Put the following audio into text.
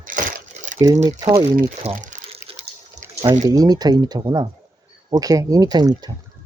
1m, 2m. 아, 이제 2m, 2m구나. 오케이, 2m, 2m.